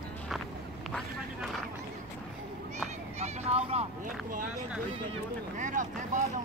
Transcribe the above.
فیر ہفتے بعد۔